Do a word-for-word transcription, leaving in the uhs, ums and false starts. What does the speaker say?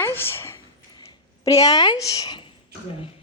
Priyansh.